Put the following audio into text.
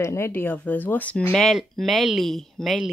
Don't know the others. What's Meli? Meli.